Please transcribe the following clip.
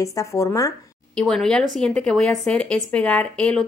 Esta forma. Y bueno, ya lo siguiente que voy a hacer es pegar el otro.